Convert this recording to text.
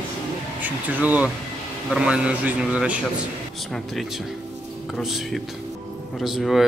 Очень тяжело в нормальную жизнь возвращаться. Смотрите, кроссфит развивает.